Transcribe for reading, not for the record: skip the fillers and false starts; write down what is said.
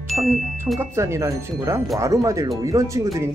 청갑산이라는 친구랑 뭐 아로마딜로 이런 친구들인데.